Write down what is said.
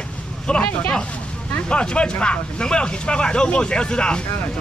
好吧？啊，一摆100，两摆要去100块，都有谁要吃的？